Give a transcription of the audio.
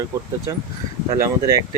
করতে চান তাহলে আমাদের একটা।